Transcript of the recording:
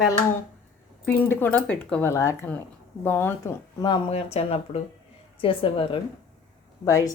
బెల్లం పిండి కూడా పెట్టుకోవాలి ఆఖరిని. బాగుంటుంది. మా అమ్మగారు చిన్నప్పుడు చేసేవారు. బాగా.